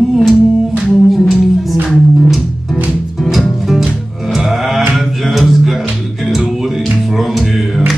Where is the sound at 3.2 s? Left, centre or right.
Centre.